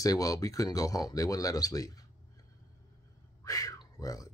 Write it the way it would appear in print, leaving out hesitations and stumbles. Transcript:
Say, well, we couldn't go home. They wouldn't let us leave. Whew. Well,